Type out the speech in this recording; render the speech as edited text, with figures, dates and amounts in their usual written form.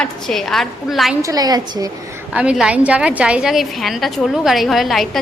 কাটছে আর পুরো লাইন চলে গেছে। আমি লাইন জায়গায় যাই জায়গায় ফ্যানটা চলুক আর এই ঘরের লাইটটা।